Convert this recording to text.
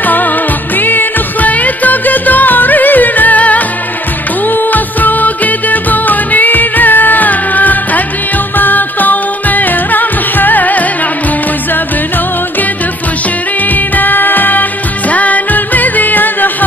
ܡܝ ܢܘܟܪܝܬܐ ܓܕ ܕܥܪܝܢܐ، ܐܘ ܐܬܪܐ ܓܕ ܒܢܝܢܐ. ܐܕܝܘܡܐ ܛܘ ܡܪܡܚܠ، ܥܡ ܐܘ ܙܒܢܐ ܓܕ ܦܫܪܝܢܐ. ܙܢܐ ܠܡܕܝܕ